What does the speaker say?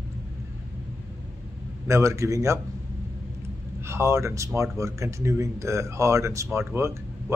Never giving up, hard and smart work, continuing the hard and smart work.